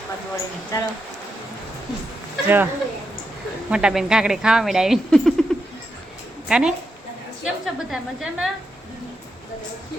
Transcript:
ચાલો, જો મોટા બેન કાકડી ખાવા માંડ્યા આવી કાને. કેમ છો બધા, મજામાં?